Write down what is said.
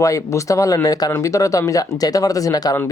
ভাই বুঝতে পারলেন না, কারণ ভিতরে তো আমি যাইতে পারতেছি না, কারণ।